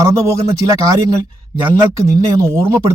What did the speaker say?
മറന്നുപോകുന്ന ചില കാര്യങ്ങൾ ഞങ്ങൾക്ക് നിന്നെ ഒന്ന് ഓർമ്മപ്പെടുത്താൻ.